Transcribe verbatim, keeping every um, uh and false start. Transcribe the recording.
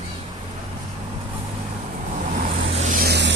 (no speech)